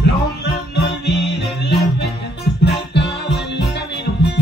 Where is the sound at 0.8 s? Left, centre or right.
Left.